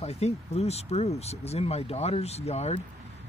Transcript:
I think blue spruce. It was in my daughter's yard.